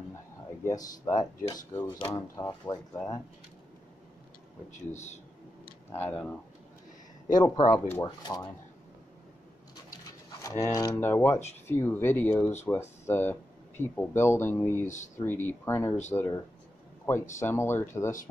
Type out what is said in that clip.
I guess that just goes on top like that, which is, I don't know. It'll probably work fine. And I watched a few videos with people building these 3D printers that are quite similar to this.